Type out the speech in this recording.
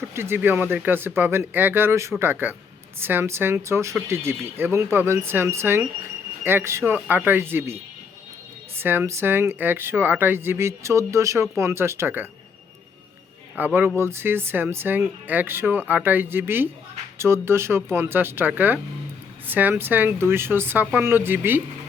64 GB আমাদের কাছে পাবেন 1100 টাকা, স্যামসাং 64 জিবি। এবং পাবেন স্যামসাং 128 GB, Samsung 128 GB 1450 টাকা। আবারও বলছি, স্যামসাং 128 জিবি 1450 টাকা। Samsung 256 GB.